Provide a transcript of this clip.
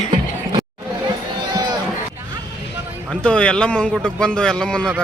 ಅಂತೂ ಎಲ್ಲಮ್ಮನ ಗುಡ್ಡಕ್ಕೆ ಬಂದು ಎಲ್ಲಮ್ಮನ.